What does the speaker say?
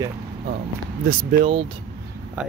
This build. I